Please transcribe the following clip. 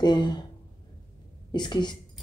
हैं। इसकी।